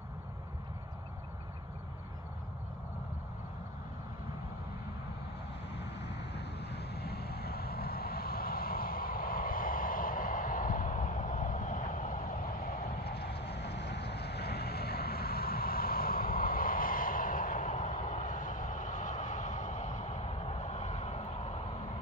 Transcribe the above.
(no speech)